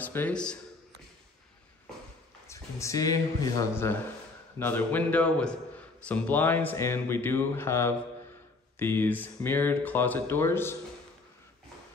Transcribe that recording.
Space. As you can see, we have another window with some blinds, and we do have these mirrored closet doors.